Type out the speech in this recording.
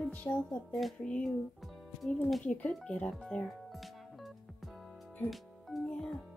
Good shelf up there for you, even if you could get up there. Yeah.